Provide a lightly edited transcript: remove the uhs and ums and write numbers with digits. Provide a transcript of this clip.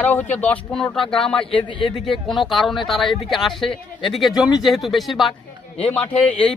হচ্ছে 10-15টা গ্রাম এদিকে কোনো কারণে তারা এদিকে আসে, এদিকে জমি যেহেতু বেশিরভাগ এই মাঠে এই।